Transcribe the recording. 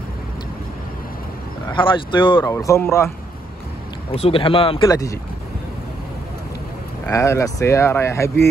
حراج الطيور أو الخمرة أو سوق الحمام كلها تجي. على السيارة يا حبيبي.